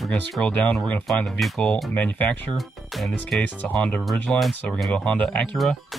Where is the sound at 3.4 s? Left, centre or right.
Left.